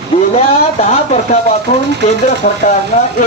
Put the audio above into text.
गेल्या 10 वर्षापासून केंद्र सरकारनं.